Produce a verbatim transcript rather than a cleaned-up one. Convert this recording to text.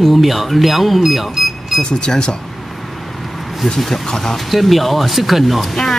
五秒，两秒。这是减少，也是考考它。这秒啊，是肯哦。啊。